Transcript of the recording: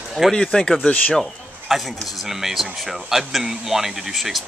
What do you think of this show? I think this is an amazing show. I've been wanting to do Shakespeare.